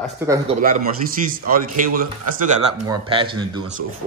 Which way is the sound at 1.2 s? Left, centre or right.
Right.